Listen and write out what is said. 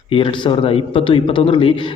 2020-21ರಲ್ಲಿ.